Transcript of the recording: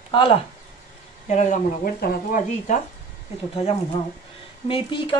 ¡Hala! Y ahora le damos la vuelta a la toallita. Esto está ya mojado. Me pica.